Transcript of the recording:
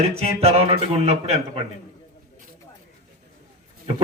తెరిచి తెరవనట్టుగా ఉన్నప్పుడు ఎంత పండింది?